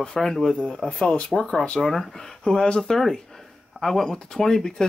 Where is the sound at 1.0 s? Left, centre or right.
Left.